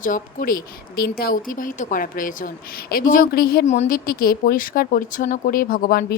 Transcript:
জপ করে দিনটা অতিবাহিত করা প্রয়োজন এবং নিজ গৃহের মন্দিরটিকে পরিষ্কার পরিচ্ছন্ন করে ভগবান।